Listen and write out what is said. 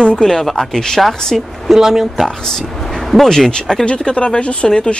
Que o leva a queixar-se e lamentar-se. Bom, gente, acredito que através do soneto